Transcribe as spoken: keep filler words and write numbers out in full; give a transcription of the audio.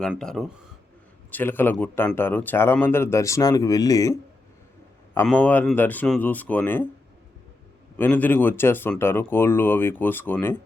అంటారు, చిలకల గుట్ట అంటారు. చాలామంది దర్శనానికి వెళ్ళి అమ్మవారిని దర్శనం చూసుకొని వెనుదిరిగి వచ్చేస్తుంటారు, కోళ్ళు అవి కోసుకొని.